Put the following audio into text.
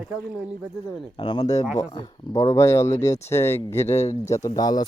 আর আমাদের বড় ভাই অলরেডি হচ্ছে ঘেরের যত ডাল আছে।